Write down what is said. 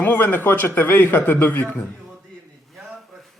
Чому ви не хочете виїхати до Вікнин? Години дня.